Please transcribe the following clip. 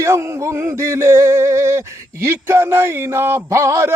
ఉందిలే. ఇకనైనా భారత.